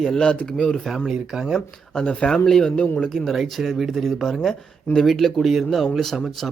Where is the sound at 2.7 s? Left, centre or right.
Left.